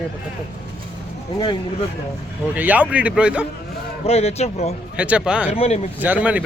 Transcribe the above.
ಹೆಂಗ ಹಿಂಗೆ ಇರ್ಬೇಕು ಬ್ರೋ. ಓಕೆ, ಯಾವ ಬ್ರೀಡ್ ಬ್ರೋ ಇದು? ಬ್ರೋ, ಇದು HF bro. HF? Germany mix. Germany.